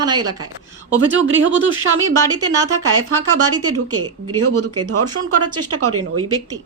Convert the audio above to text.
থানা এলাকায়। অভিযোগ, গৃহবধূর স্বামী বাড়িতে না থাকায় ফাঁকা বাড়িতে ঢুকে গৃহবধূকে ধর্ষণ করার চেষ্টা করেন ওই ব্যক্তি।